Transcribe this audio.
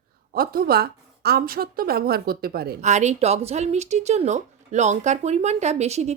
অথবা আমসত্ত্ব ব্যবহার করতে পারেন। আর এই টক ঝাল মিষ্টির জন্য লঙ্কার পরিমাণটা বেশি।